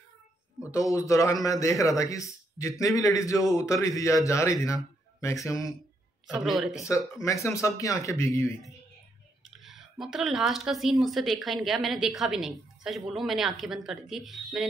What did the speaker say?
तो उस दौरान मैं देख रहा था कि जितनी भी लेडीज जो उतर रही थी या जा रही थी ना, मैक्सिमम सब रो रहे थे। मैक्सिमम सबकी आंखें भीगी हुई थी। मतलब लास्ट का सीन मुझसे देखा ही नहीं गया, मैंने देखा भी नहीं, सच बोलूँ मैंने आंखें बंद कर दी थी, मैंने।